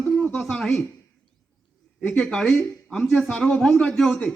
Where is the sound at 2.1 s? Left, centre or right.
Centre.